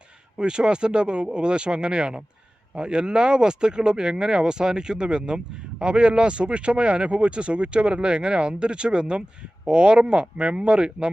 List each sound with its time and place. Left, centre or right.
0.3 s speech: right